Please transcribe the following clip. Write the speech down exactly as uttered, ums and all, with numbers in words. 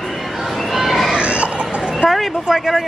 Hurry before I get on your